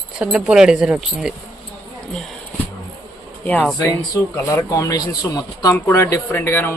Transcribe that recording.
సన్న పూల డిజైన్ వచ్చింది. Yeah, okay. Designs, colour combinations మొత్తం కూడా డిఫరెంట్ గానే.